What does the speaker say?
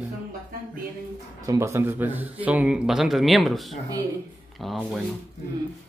Son bastante, tienen. Son bastantes, pues, son bastantes miembros. Sí. Ah, bueno.